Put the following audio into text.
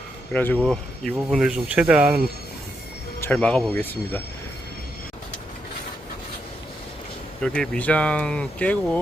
그래가지고 이 부분을 좀 최대한 잘 막아 보겠습니다. 여기 미장 깨고.